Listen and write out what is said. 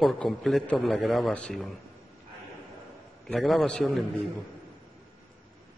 Por completo la grabación. La grabación en vivo.